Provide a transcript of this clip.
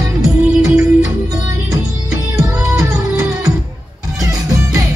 നീലിമിന്നും മാറിവില്ലേ വാ.